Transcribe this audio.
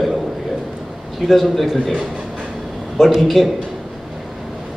ಮಟ್ಟಿಗೆ. He doesn't play cricket, but he came.